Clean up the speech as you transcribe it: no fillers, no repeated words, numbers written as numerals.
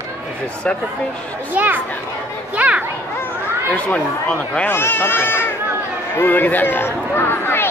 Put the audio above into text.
Is it suckerfish? Yeah. Yeah. There's one on the ground or something. Ooh, look at that guy.